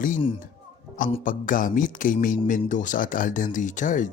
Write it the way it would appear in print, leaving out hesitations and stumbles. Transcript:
Rin ang paggamit kay Maine Mendoza at Alden Richards.